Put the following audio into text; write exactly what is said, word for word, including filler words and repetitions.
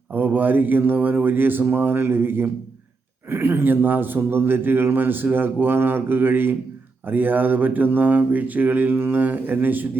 അവ പാലിക്കുന്നവന് വലിയ സമ്മാനം ലഭിക്കും. എന്നാൽ സ്വന്തം തെറ്റുകൾ മനസ്സിലാക്കുവാൻ ആർക്ക് കഴിയും? അറിയാതെ പറ്റുന്ന വീഴ്ചകളിൽ നിന്ന് എന്നെ ശുദ്ധീ.